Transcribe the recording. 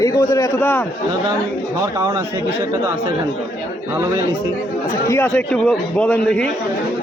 এই কবুতরের এত দাম? এত দাম হওয়ার কারণ আছে, কিছু একটা তো আছে এখান তো ভালো করে নিছি। আচ্ছা, কি আছে একটু বলেন দেখি।